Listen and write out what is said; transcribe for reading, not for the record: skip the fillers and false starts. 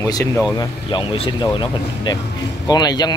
Vệ sinh rồi mà, dọn vệ sinh rồi nó phải đẹp. Con này dân.